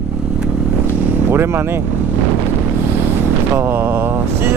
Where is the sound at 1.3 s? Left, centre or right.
Right.